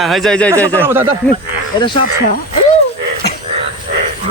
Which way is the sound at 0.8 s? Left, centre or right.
Centre.